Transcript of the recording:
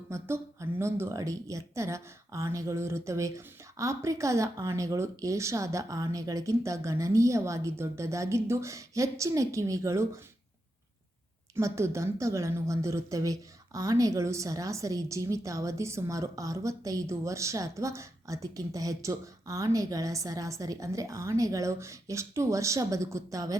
ಮತ್ತು 11 ಅಡಿ ಎತ್ತರ ಆನೆಗಳು ಇರುತ್ತವೆ. ಆಫ್ರಿಕಾದ ಆನೆಗಳು ಏಷ್ಯಾದ ಆನೆಗಳಿಗಿಂತ ಗಣನೀಯವಾಗಿ ದೊಡ್ಡದಾಗಿದ್ದು, ಹೆಚ್ಚಿನ ಕಿವಿಗಳು ಮತ್ತು ದಂತಗಳನ್ನು ಹೊಂದಿರುತ್ತವೆ. ಆನೆಗಳು ಸರಾಸರಿ ಜೀವಿತಾವಧಿ ಸುಮಾರು 65 ವರ್ಷ ಅಥವಾ ಅದಕ್ಕಿಂತ ಹೆಚ್ಚು. ಆನೆಗಳ ಸರಾಸರಿ ಅಂದರೆ ಆನೆಗಳು ಎಷ್ಟು ವರ್ಷ ಬದುಕುತ್ತವೆ?